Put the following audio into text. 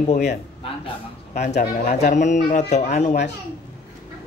Mumpung ya. Lancar langsung. Lancar, nek lancar men rada anu, Mas.